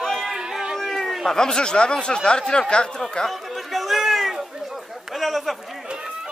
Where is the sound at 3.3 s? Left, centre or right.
Centre.